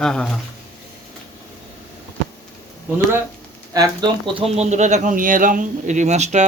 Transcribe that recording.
হ্যাঁ হ্যাঁ হ্যাঁ বন্ধুরা, একদম প্রথম বন্ধুরা দেখো নিয়ে এলাম এই মাছটা।